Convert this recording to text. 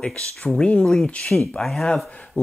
Extremely cheap. I have